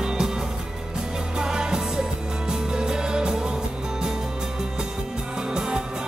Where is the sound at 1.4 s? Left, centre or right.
Centre.